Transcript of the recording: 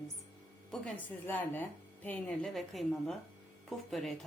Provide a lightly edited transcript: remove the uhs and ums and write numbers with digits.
Bugün sizlerle peynirli ve kıymalı puf böreği.